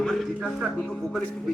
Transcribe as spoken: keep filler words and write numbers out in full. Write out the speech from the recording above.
গিটারটা দুটো ভোকাল একটু।